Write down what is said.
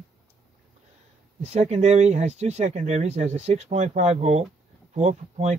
The secondary has two secondaries. It has a 6.5 volt, 4.5